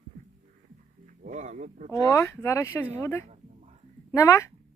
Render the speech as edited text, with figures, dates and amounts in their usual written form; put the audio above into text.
О, ну процес. О, зараз щось буде. Нема?